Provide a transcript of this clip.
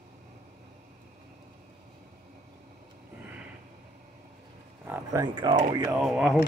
I thank all y'all. I hope.